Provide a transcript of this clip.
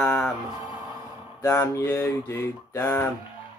Damn you, dude. Damn.